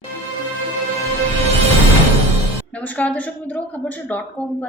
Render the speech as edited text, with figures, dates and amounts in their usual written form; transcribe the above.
નમસ્કાર દર્શક મિત્રો, ખબર છે .com પર.